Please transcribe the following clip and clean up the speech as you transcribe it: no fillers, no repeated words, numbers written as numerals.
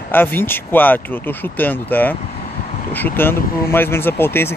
a 24. Eu tô chutando, tá? Tô chutando por mais ou menos a potência.